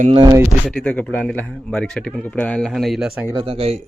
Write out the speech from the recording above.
पण हिच्यासाठी तर कपडा आणलेला हा, बारीकसाठी पण कपडा आणला हा. ना हिला सांगितलं होता काही.